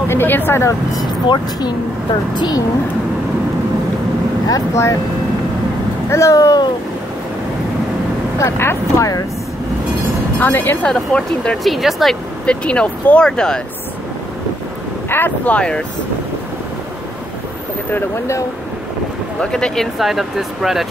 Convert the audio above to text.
In the inside of 1413, ad flyer. Hello! Got ad flyers on the inside of 1413, just like 1504 does. Ad flyers. Look through the window. Look at the inside of this Bretta.